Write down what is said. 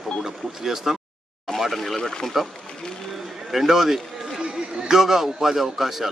తప్పకుండా పూర్తి చేస్తాం. ఆ మాట నిలబెట్టుకుంటాం. రెండవది, ఉద్యోగ ఉపాధి అవకాశాలు.